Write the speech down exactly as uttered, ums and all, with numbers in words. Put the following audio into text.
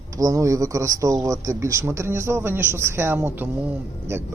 Планую використовувати більш модернізованішу схему, тому якби.